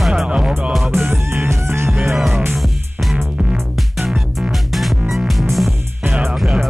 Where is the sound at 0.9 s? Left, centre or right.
Right.